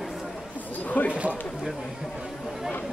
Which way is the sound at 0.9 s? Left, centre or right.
Left.